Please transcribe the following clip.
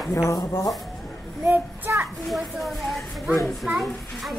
やば。めっちゃうまそうなやつがいっぱいあり。